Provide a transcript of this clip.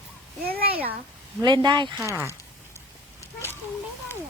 เล่นได้เหรอ เล่นได้ค่ะ ไม่ได้เหรอ?